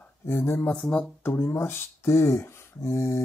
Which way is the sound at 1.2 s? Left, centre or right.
Left.